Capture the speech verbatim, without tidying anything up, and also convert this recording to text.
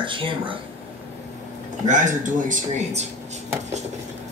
Camera. Your eyes are dueling screens.